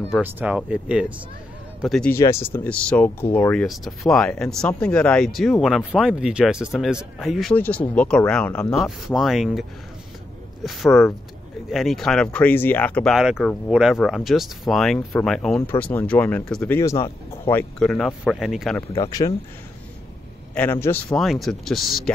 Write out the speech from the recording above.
Versatile it is. But the DJI system is so glorious to fly. And something that I do when I'm flying the DJI system is I usually just look around. I'm not flying for any kind of crazy acrobatic or whatever. I'm just flying for my own personal enjoyment because the video is not quite good enough for any kind of production. And I'm just flying to just scout.